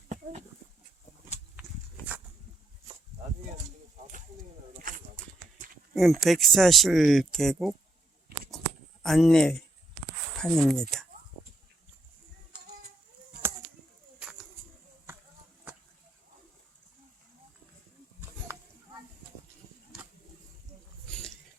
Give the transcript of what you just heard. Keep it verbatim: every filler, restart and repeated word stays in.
이건 백사실 계곡 안내판입니다.